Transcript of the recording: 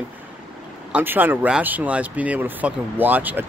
I'm trying to rationalize being able to fucking watch a